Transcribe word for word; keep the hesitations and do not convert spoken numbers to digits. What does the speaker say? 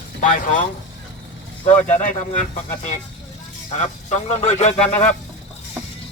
บ่ายสอง ก็จะได้ทำงานปกติ นะครับ ต้องร่วมด้วยช่วยกันนะครับ